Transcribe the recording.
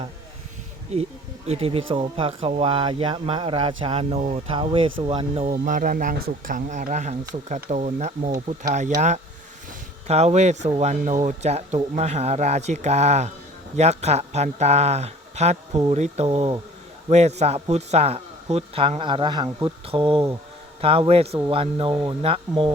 อิติปิโสภควายะมะราชาโนท้าวเวสสุวรรณโนมรณังสุขขังอรหังสุขโตนะโมพุทธายะ ท้าวเวสสุวรรณโนจตุมหาราชิกา ยักขพันตา พัทภูริโต เวสสะพุทธะพุทธังอรหังพุทโธท้าวเวสสุวรรณโนนะโม